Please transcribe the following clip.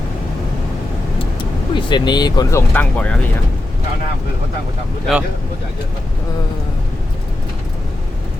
อุ้ยเส้นนี้ขนส่งตั้งบ่อยนะพี่นะ หน้าอำเภอเขาตั้งประจำรถใหญ่เยอะรถใหญ่เยอะครับ เออ